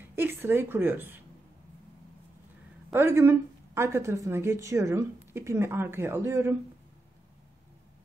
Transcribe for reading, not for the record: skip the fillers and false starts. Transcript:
İlk sırayı kuruyoruz. Örgümün arka tarafına geçiyorum. İpimi arkaya alıyorum.